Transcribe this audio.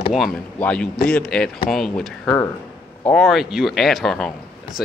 Woman while you live at home with her, or you're at her home.